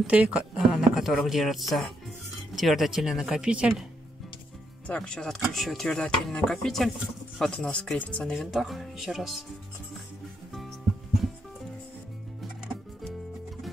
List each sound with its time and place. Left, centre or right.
0.0 s speech: centre
0.6 s speech: centre
4.8 s speech: centre